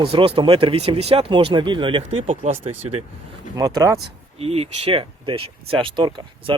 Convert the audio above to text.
З ростом 1,80 м можна вільно лягти, покласти сюди матрац і ще дещо. Ця шторка. Зараз.